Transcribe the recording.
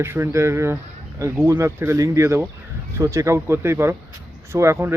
রেস্টুরেন্টের Google map থেকে link দিয়ে দেবো, so check out করতেই পারো। সো এখন।